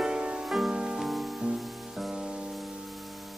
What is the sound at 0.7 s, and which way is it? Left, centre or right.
Music, centre.